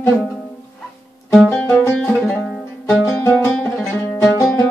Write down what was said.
(no speech)